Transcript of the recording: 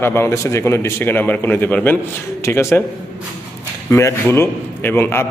বাংলাদেশে যে কোনো ডিস্ট্রিক্টের নাম্বার করে নিতে পারবেন, ঠিক আছে। ম্যাট ব্লু এবং।